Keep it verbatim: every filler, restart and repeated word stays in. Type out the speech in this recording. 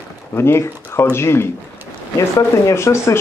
w nich chodzili. Niestety nie wszyscy